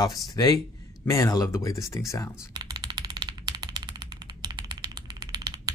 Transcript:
Office today. Man, I love the way this thing sounds.